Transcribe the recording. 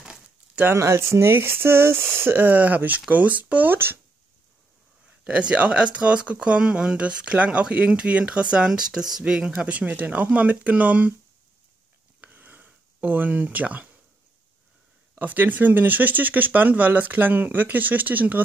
Dann als nächstes habe ich Ghost Boat. Da ist ja auch erst rausgekommen und das klang auch irgendwie interessant. Deswegen habe ich mir den auch mal mitgenommen. Und ja, auf den Film bin ich richtig gespannt, weil das klang wirklich richtig interessant.